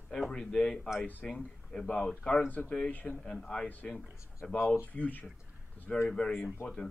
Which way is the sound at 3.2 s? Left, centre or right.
Centre.